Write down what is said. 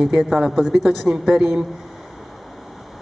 Tieto, alebo zbytočným perím.